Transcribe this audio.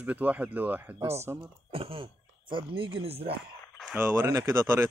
نسبة 1 ل1 ده الثمر. فبنيجي نزرعها. ورينا كده طريقة.